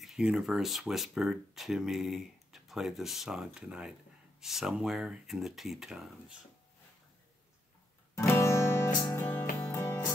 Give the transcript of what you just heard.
Universe whispered to me to play this song tonight, Somewhere in the Tetons.